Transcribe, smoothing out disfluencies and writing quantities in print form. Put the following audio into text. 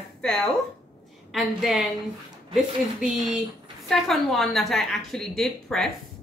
Fell. And then this is the second one that I actually did press.